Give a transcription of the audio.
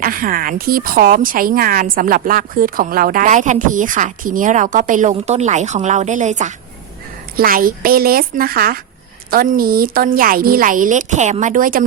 อาหารที่พร้อมใช้งานสำหรับรากพืชของเราได้ทันทีค่ะ ทีนี้เราก็ไปลงต้นไหลของเราได้เลยจ้ะ ไหลเปเลสนะคะ ต้นนี้ต้นใหญ่มีไหลเล็กแถมมาด้วยจำ